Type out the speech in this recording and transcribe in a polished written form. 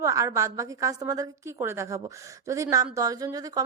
আর বাদ বাকি কাজ তোমাদেরকে কি করে দেখাবো? যদি নাম 10 জন যদি।